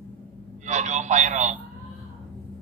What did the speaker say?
Ya, do viral.